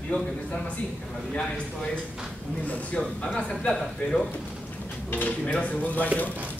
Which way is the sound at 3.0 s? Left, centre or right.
Centre.